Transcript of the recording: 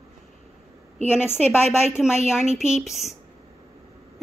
You gonna say bye-bye to my yarny peeps?